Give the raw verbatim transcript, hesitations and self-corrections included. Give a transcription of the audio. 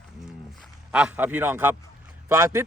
อืมอ่ะครับพี่น้องครับ ฝากติด